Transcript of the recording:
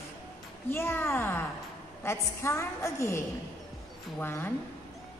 Yeah, let's count again. 1,